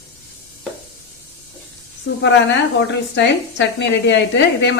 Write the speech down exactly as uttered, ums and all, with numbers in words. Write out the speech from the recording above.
சூப்பரான hotel style chutney ready ஆயிட்டு. இதே.